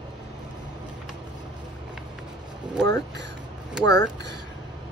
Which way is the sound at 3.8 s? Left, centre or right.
Centre.